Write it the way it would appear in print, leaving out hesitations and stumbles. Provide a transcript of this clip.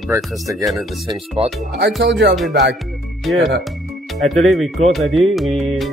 Breakfast again at the same spot. I told you I'll be back. Yeah. Actually, we closed already. We